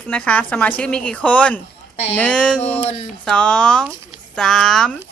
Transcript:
นะคะ สมาชิกมีกี่คน แปด หนึ่ง คน สองสาม